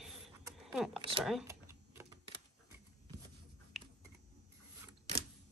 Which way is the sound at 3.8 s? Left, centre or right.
Centre.